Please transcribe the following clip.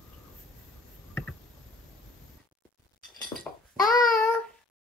Oh.